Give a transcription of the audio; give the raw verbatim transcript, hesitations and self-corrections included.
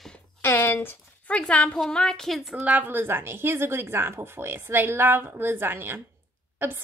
And for example, my kids love lasagna. Here's a good example for you. So they love lasagna.